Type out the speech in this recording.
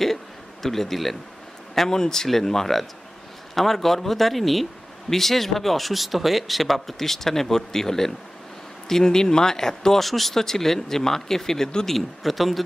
তুলে দিলেন। এমন ছিলেন মহারাজ। আমার গর্ভধারিণী বিশেষভাবে অসুস্থ হয়ে সেবা প্রতিষ্ঠানে ভর্তি হলেন। 3 দিন মা এত অসুস্থ ছিলেন যে মাকে ফেলে দুদিন, প্রথম।